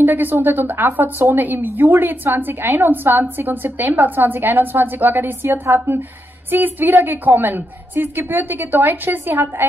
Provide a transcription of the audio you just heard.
Kindergesundheit und AFA-Zone im Juli 2021 und September 2021 organisiert hatten. Sie ist wiedergekommen. Sie ist gebürtige Deutsche. Sie hat